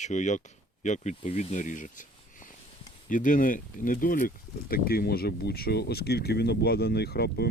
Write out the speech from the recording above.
Як відповідно ріжеться. Єдиний недолік такий може бути, що оскільки він обладнаний храповим